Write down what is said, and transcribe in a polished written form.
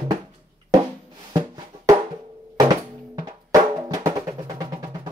(no speech)